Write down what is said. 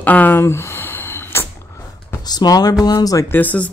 Smaller balloons, like this is